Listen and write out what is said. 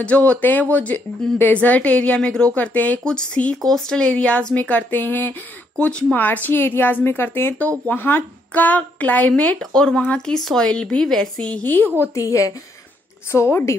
जो होते हैं वो डेजर्ट एरिया में ग्रो करते हैं, कुछ सी कोस्टल एरियाज में करते हैं, कुछ मार्शी एरियाज में करते हैं। तो वहाँ का क्लाइमेट और वहाँ की सॉइल भी वैसी ही होती है। सो।